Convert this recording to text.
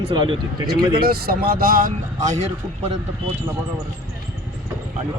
लावली होती त्याच्यामध्ये एकीकडे समाधान आहेर कुठपर्यंत पोहोचला बघा बरं आणि.